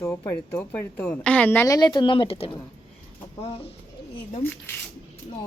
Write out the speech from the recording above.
പഴുത്തോ പഴുത്തോ എന്ന്. എന്നാലല്ലേ തിന്നാൻ പറ്റത്തുള്ളൂ. അപ്പോൾ ഇതും.